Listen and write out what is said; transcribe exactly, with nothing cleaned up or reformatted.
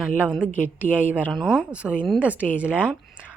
நல்லா வந்து கெட்டியாகி வரணும். ஸோ இந்த ஸ்டேஜில்.